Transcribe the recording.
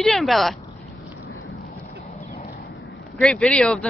You doing, Bella? Great video of them.